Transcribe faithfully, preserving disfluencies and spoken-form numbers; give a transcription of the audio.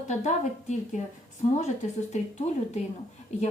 Тоді ви тільки зможете зустріти ту людину,